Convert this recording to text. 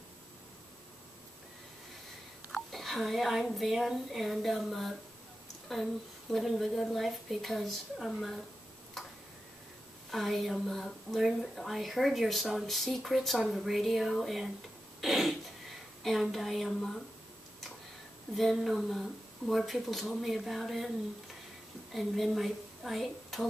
Hi, I'm Van, and I'm living the good life because I heard your song Secrets on the radio, and I then more people told me about it, and then I told.